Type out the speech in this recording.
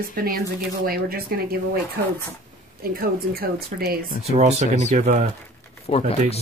Bonanza giveaway. We're just going to give away codes and codes and codes for days. So we're also going to give a 4 packs. Date.